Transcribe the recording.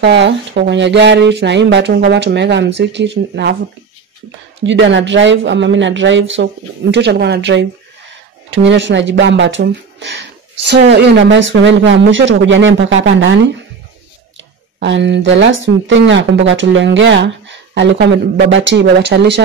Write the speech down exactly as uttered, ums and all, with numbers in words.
Tuko kwenye gari tunaimba tu ngoma, tumeweka mziki na alafu Juda na drive ama mimi na drive, so mtoto alikuwa na drive, tungine tunajibamba tu. So hiyo ndio ambayo siku ambayo ilikuwa ya mwisho, tukakuja naye mpaka hapa ndani. And the last thing nakumbuka tuliongea, alikuwa ame- Baba T, Baba Talisha.